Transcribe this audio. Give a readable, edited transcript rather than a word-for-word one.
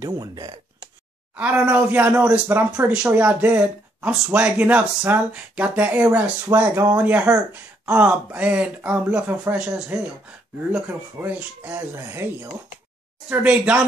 Doing that. I don't know if y'all noticed, but I'm pretty sure y'all did. I'm swagging up, son. Got that Arab swag on, you hurt. And I'm looking fresh as hell. Looking fresh as hell. Yesterday, Don.